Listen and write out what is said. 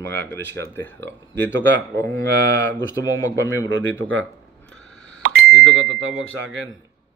Mga kadiskarte. So, dito ka, kung gusto mong magpamiyembro, dito ka. Dito ka tatawag sa akin.